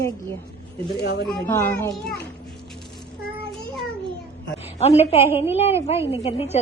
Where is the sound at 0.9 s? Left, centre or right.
Left.